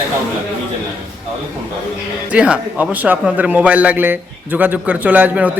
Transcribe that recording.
Account লাগে নিজের নামে, তাহলে ফোন পাবেন। জি হ্যাঁ, অবশ্যই আপনাদের মোবাইল লাগলে যোগাযোগ করে চলে আসবেন অতি।